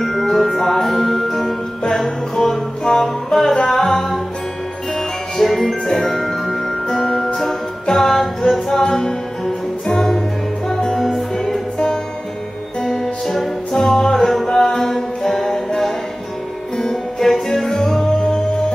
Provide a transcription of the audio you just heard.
หัวใจ เป็นคนธรรมดา ฉันเจ็บ ทุกการกระทำที่ทำให้เธอเสียใจ ฉันทรมานแค่ไหน แค่จะรู้